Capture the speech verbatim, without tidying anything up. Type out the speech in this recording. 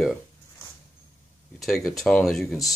You take a tone, as you can see.